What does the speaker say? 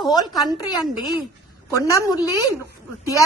Whole country అండి. కొండా మురళి.